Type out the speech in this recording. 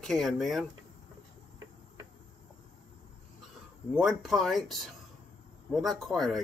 Can, man. 1 pint. Well, not quite, I